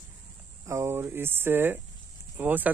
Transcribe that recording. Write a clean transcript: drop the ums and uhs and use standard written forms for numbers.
और इससे बहुत सारे।